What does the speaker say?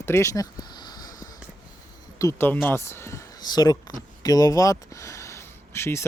Електричних. Тут у нас 40 кВт, 60.